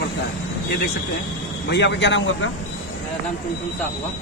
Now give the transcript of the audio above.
पड़ता है। ये देख सकते हैं। भैया आपका क्या नाम हुआ आपका? मेरा नाम टुनटुन शाह हुआ।